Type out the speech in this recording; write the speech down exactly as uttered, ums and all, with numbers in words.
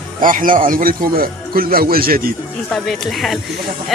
إحنا غنوريكم كل ما هو جديد. من طبيعة الحال.